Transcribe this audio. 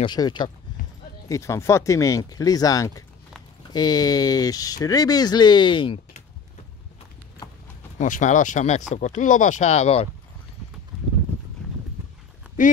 Ő csak itt van Fatiménk, Lizánk és Ribizlink. Most már lassan megszokott lovasával.